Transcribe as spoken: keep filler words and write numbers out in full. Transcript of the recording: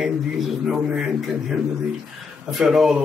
Jesus, no man can hinder thee. I felt all